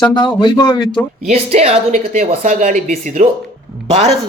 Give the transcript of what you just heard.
ತನ್ನ ವೈಭವವಿತ್ತು. ಎಷ್ಟೇ ಆಧುನಿಕತೆಯ ಹೊಸ ಗಾಳಿ ಬೀಸಿದ್ರೂ ಭಾರತದ.